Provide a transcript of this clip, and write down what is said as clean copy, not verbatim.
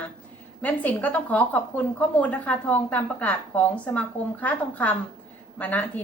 แม่มสินก็ต้องขอขอบคุณข้อมูลราคาทองตามประกาศของสมาคมค้าทองคำมาณที่